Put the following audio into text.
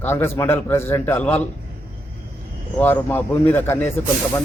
కాంగ్రెస్ మండల ప్రెసిడెంట్ అల్వాల్ వారు మా భూమి మీద కన్నేసి కొంతమంది.